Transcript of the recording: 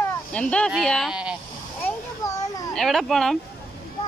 എന്താ സിയ, എവിടെ പോണം?